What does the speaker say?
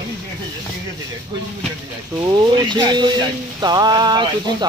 竹青早安，竹青早。